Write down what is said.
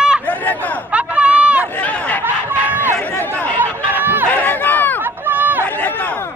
Merdeka! Papua! Merdeka! Merdeka! Merdeka! Merdeka!